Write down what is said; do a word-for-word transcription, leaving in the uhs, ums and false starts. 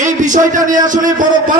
এই বিষয়টা নিয়ে আসলে বড়।